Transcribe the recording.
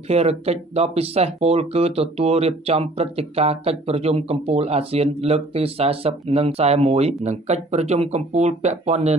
ភារកិច្ចដ៏ពិសេសពោលគឺទទួលរៀបចំព្រឹត្តិការណ៍កិច្ចប្រជុំកំពូលអាស៊ានលើកទី40 និង41 និងកិច្ចប្រជុំកំពូលពាក់ព័ន្ធនា